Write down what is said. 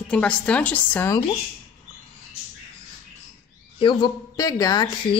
Tem bastante sangue. Eu vou pegar aqui.